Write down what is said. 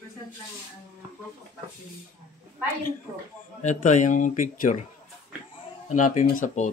Ito yung picture. Hanapin mo sa photo.